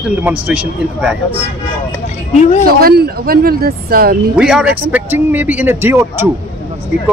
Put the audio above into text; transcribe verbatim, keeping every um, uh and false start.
Demonstration in abeyance. So when when will this uh, meeting We are happen? Expecting maybe in a day or two, because.